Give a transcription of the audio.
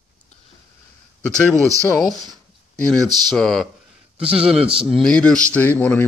The table itself, in its this is in its native state. What I mean